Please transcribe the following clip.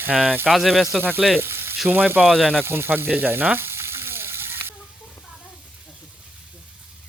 হ্যাঁ, কাজে ব্যস্ত থাকলে সময় পাওয়া যায় না, কোন ফাঁক দিয়ে যায় না।